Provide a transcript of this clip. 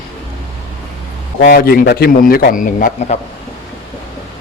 ก็ยิงไปที่มุมนี้ก่อนหนึ่งนัดนะครับ